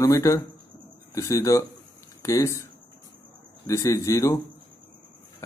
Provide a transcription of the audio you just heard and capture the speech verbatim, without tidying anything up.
This is the case, this is zero.